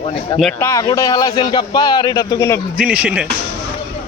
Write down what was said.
না, টাক ওটাই হেলাইছেন কাপ্পা, আর এটা তো কোনো জিনিসই নেই।